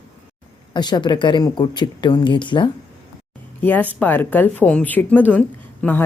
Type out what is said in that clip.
अशा प्रकारे मुकुट चिकटवून घेतला. या स्पार्कल फोम शीटमधून.